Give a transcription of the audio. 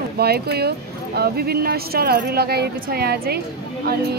भएको यो विभिन्न स्टलहरू लगाइएको छ यहाँ चाहिँ। अनि।